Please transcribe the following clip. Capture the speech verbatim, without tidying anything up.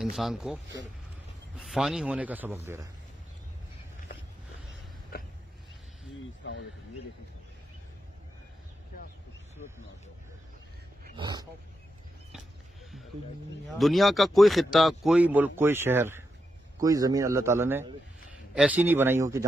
इंसान को फानी होने का सबक दे रहा है। दुनिया का कोई खित्ता, कोई मुल्क, कोई शहर, कोई ज़मीन अल्लाह ताला ने ऐसी नहीं बनाई हो कि।